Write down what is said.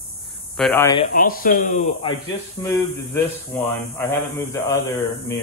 But I just moved this one. I haven't moved the other mirror.